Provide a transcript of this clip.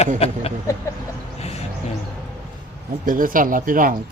มันเป็นจังซั่นล่ะพี่น้อง